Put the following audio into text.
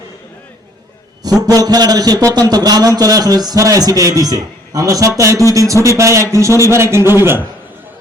Football খেলাটা সেই প্রত্যন্ত গ্রাম অঞ্চলে আসলে ছড়াই ছিটিয়ে দিছে। আমরা সপ্তাহে 2 দিন ছুটি পাই, একদিন শনিবার, একদিন রবিবার।